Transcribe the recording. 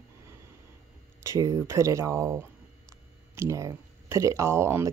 to put it all, you know, put it all on the